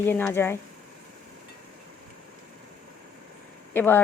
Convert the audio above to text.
না যায়। এবার।